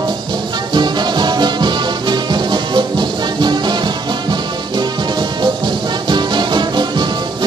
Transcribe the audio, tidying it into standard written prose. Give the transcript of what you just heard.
(no speech)